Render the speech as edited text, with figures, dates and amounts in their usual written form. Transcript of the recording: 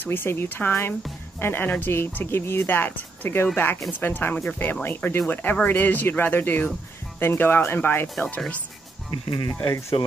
We save you time and energy to give you that to go back and spend time with your family or do whatever it is you'd rather do than go out and buy filters. Excellent.